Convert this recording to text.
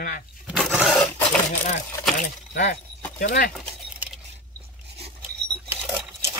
Này. Này, này, này, này, tiếp này.